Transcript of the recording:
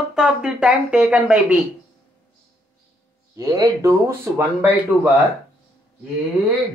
Of the time taken by B. A does 1 by 2 work. A.